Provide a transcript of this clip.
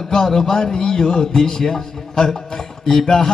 ঘর বাড়িও দিশা। ইবা।